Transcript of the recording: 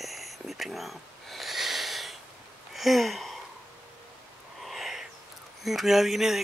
Mi prima viene de